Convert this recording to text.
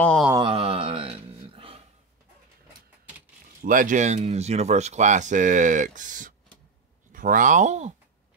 On Legends Universe Classics. Prowl?